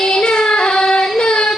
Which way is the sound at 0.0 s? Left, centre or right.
Centre.